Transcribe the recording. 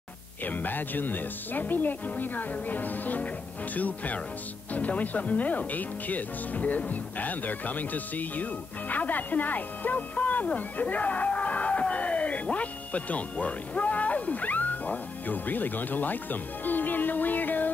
Imagine this. Let me let you in on a little secret. Two parents. So tell me something new. 8 kids. Kids. And they're coming to see you. How about tonight? No problem. Yay! What? But don't worry. Run! What? You're really going to like them. Even the weirdos.